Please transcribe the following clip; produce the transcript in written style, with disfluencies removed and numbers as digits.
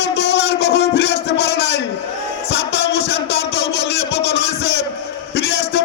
দল আর কখনো ফিরে আসতে পারে নাই। সাদ্দাম হোসেন তার দল বল নিয়ে পতন হয়েছে, ফিরে আসতে।